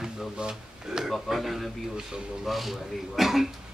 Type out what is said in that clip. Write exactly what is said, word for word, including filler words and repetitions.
عند الله. فقال النبي صلى الله عليه وآله.